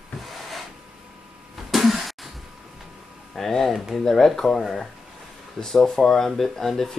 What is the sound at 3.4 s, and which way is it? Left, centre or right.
Speech, centre.